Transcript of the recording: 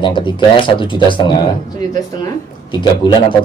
Yang ketiga 1,5 juta. 1,5 juta. 3 bulan atau.